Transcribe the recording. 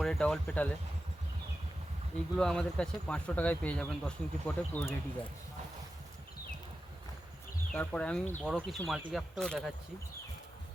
Double পেটালের। এইগুলো আমাদের কাছে 500 টাকায় পেয়ে যাবেন, 10 ইঞ্চি পটে পুরো রেডি গাছ। তারপরে আমি বড় কিছু মাল্টিগ্রাফটও দেখাচ্ছি।